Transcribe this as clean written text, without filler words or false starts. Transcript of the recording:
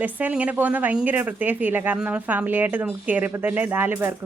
ബസ്സിൽ ഇങ്ങനെ പോകുന്ന ഭയങ്കര ഒരു പ്രത്യേക ഫീലാണ്. കാരണം നമ്മൾ ഫാമിലിയായിട്ട് നമുക്ക് കയറിയപ്പോൾ തന്നെ 4 പേർക്കും.